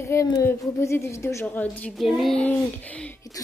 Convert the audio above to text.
Me proposer des vidéos genre du gaming et tout.